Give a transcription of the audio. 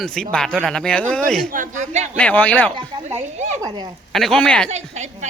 10 บาทเท่านั้นละแม่เอ้ย แน่ออกอีกแล้ว อันนี้ของแม่ ใส่ไป